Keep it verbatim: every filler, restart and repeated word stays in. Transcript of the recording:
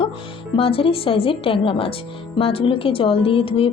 মাঝারি সাইজের ট্যাংরা মাছ। মাছগুলোকে জল দিয়ে ধুয়ে।